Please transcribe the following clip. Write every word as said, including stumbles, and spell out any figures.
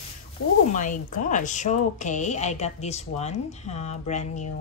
Oh my gosh. Okay, I got this one, uh, brand new.